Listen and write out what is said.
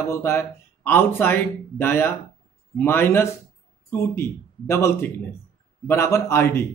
बोलता है? Outside dia minus 2t double thickness बराबर ID।